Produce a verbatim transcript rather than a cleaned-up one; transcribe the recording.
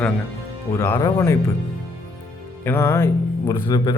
ஒரு அரவணைப்பு. ஏன்னா ஒரு சில பேர்.